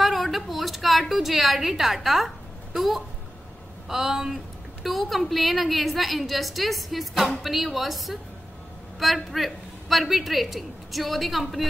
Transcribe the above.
Wrote a postcard to J.R.D. Tata to complain against the injustice his company was perpetrating. جو اوہدی company.